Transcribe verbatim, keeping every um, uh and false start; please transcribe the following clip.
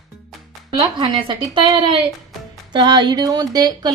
आपला खाण्यासाठी तयार आहे. तर हा व्हिडिओमध्ये.